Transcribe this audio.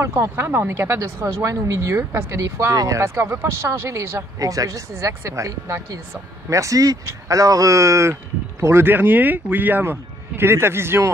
On le comprend, ben on est capable de se rejoindre au milieu parce que des fois, parce qu'on veut pas changer les gens. On veut juste les accepter dans qui ils sont. Merci. Alors, pour le dernier, William, quelle est ta vision?